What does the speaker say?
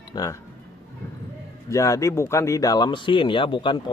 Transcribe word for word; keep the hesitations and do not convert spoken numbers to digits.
Nah, jadi bukan di dalam mesin ya, bukan.